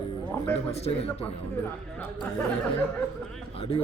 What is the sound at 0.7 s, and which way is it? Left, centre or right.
Speech, left.